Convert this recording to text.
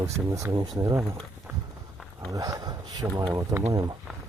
Зовсім не сонячний ранок, але що маємо, то маємо.